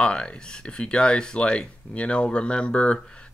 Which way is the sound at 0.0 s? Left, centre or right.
Centre.